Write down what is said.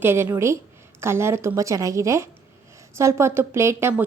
ಇದೆ ನೋಡಿ, ಕಲರು ತುಂಬ ಚೆನ್ನಾಗಿದೆ. ಸ್ವಲ್ಪ ಹೊತ್ತು ಪ್ಲೇಟ್ನ.